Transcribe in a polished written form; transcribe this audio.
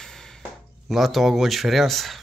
Notam alguma diferença?